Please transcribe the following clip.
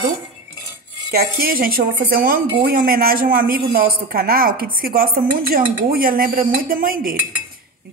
Que aqui, gente, eu vou fazer um angu em homenagem a um amigo nosso do canal, que diz que gosta muito de angu e lembra muito da mãe dele.